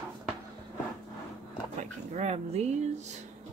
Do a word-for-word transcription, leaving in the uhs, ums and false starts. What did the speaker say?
If I can grab these.